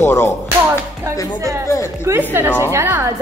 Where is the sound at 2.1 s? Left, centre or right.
Right.